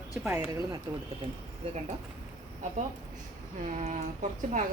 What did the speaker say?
കുറച്ച് പയറുകൾ നട്ടു കൊടുത്തിട്ടുണ്ട്. ഇത് കണ്ടോ? അപ്പോൾ കുറച്ച് ഭാഗം.